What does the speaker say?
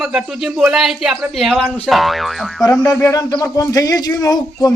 ગટુજી બોલાય તે આપણે બેહવાનું છે. પરમદાર બેઠા ને તમારે કોમ થઈ ગયું, હું કોમ.